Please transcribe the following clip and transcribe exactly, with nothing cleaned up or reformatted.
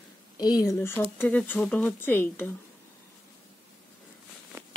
এই হলো সব থেকে ছোট হচ্ছে এইটা।